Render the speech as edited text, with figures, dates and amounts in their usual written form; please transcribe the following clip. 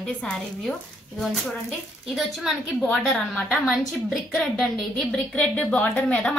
Sari view ఇదిగోండి చూడండి. ఇది వచ్చి మనకి బార్డర్ అన్నమాట. మంచి బ్రిక్ రెడ్ అండి. ఇది brick red border మీద.